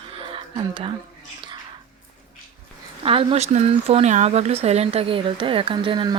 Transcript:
ಅಂತ. ಆಲ್ಮೋಸ್ಟ್ ನನ್ನ ಫೋನ್ ಯಾವಾಗಲೂ ಸೈಲೆಂಟಾಗೇ ಇರುತ್ತೆ, ಯಾಕಂದರೆ ನನ್ನ.